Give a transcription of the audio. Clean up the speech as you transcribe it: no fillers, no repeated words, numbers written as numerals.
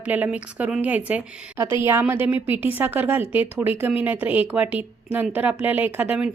आपल्याला मिक्स करून घ्यायचं आहे. आता यामध्ये मी पिठी साखर घालते, थोडी कमी नाही तर एक वाटी. नंतर आपल्याला एखादा मिनिट.